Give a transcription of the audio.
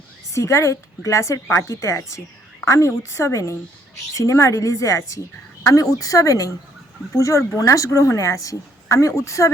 Cigarette গ্লাসের পার্টিতে আছি। আমি উৎসবে নেই, সিনেমা রিলিজে আছি। আমি উৎসবে নেই, পুজোর বোনাস গ্রহণে আছি। আমি উৎসবে।